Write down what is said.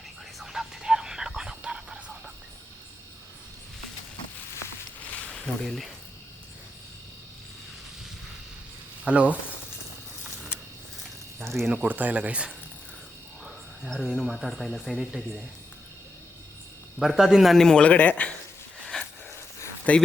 ಈ ಕಡೆ ಸೌಂಡ್ ಆಗ್ತಿದೆ, ಯಾರೋ ನಡ್ಕೊಂಡು ಹೋಗ್ತಾ ಇರೋ ಥರ ಸೌಂಡ್ ಆಗ್ತಿದೆ ನೋಡಿ ಅಲ್ಲಿ. ಹಲೋ, ಯಾರು ಏನು ಕೊಡ್ತಾ ಇಲ್ಲ ಗೈಸ್, ಯಾರು ಏನು ಮಾತಾಡ್ತಾ ಇಲ್ಲ, ಸೈಲೆಂಟಾಗಿದೆ. ಬರ್ತಾ ಇದ್ದೀನಿ ನಾನು ನಿಮ್ಮ ಒಳಗಡೆ. ದಯವಿಟ್ಟು.